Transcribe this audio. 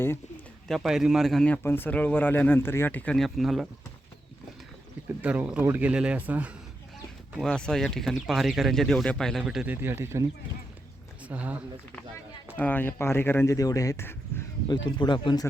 त्या पायरी मार्गाने आपण सरळ वर आल्यानंतर या ठिकाणी आपणाला एक रोड गेलेला आहे असा व असा या ठिकाणी पहारेकऱ्यांच्या देवड्या पाहायला भेटत आहेत. या ठिकाणी सहा या पहारेकऱ्यांच्या देवड्या आहेत व इथून पुढं आपण.